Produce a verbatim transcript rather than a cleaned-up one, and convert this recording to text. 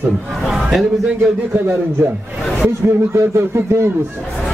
Elimizden geldiği kadarınca. Hiçbirimiz dört dörtlük değiliz.